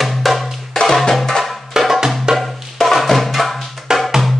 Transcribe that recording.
(no speech)